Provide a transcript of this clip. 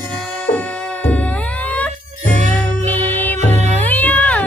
नोंनि मैया।